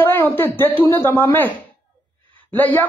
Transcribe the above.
Ont été détournés dans ma main. Les.